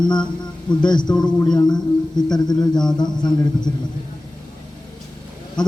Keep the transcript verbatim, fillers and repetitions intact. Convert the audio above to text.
എന്ന ഉദ്ദേശത്തോടു കൂടിയാണ് ഇത്തരത്തിലൊരു ജാഥ സംഘടിപ്പിച്ചിട്ടുള്ളത്.